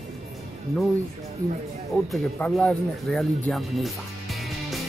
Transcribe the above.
Noi, oltre che parlarne, realizziamo nei fatti.